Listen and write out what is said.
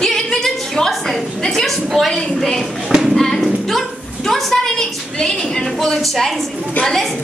You admitted yourself that you're spoiling them. And don't start any explaining and apologizing unless